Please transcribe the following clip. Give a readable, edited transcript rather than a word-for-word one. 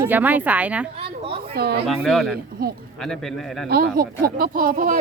อย่าไม่สายนะ สอง ระวังเด้อนั่น หก อันนั้นเป็นไอ้นั่นหรือเปล่า อ๋อหกหกก็พอเพราะว่า